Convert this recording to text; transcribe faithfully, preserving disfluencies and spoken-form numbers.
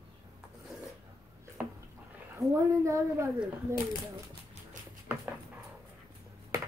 I want another burger. There you go.